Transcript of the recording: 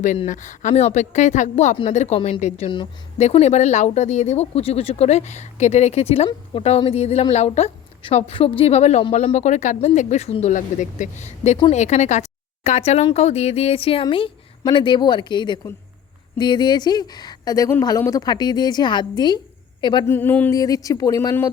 না। আমি অপেক্ষায় থাকবো আপনাদের কমেন্টের জন্য। দেখুন এবারে লাউটা দিয়ে দেবো, কুচি কুচি করে কেটে রেখেছিলাম, ওটাও আমি দিয়ে দিলাম লাউটা। সব সবজি এভাবে লম্বা লম্বা করে কাটবেন, দেখবে সুন্দর লাগবে দেখতে। দেখুন এখানে কাঁচা লঙ্কাও দিয়ে দিয়েছি আমি, মানে দেবো আর কি। এই দেখুন দিয়ে দিয়েছি, দেখুন ভালো মতো ফাটিয়ে দিয়েছি হাত দিয়েই। এবার নুন দিয়ে দিচ্ছি পরিমাণ মতো।